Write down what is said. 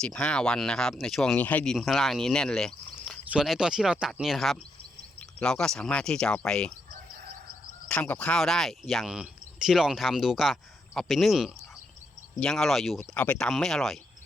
15 วันนะครับ ในช่วงนี้ให้ดินข้างล่างนี้แน่นเลย ส่วนไอ้ตัวที่เราตัดนี่นะครับ เราก็สามารถที่จะเอาไป ทำกับข้าวได้อย่างที่ลองทำดูก็เอาไปนึ่ง ยังอร่อยอยู่เอาไปตำไม่อร่อย